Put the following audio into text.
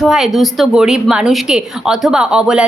অসহায় দুস্থ গরিব মানুষকে অথবা অবলা।